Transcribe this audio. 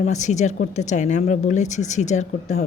মা সিজার করতে চায় না, আমরা বলেছি সিজার করতে হবে।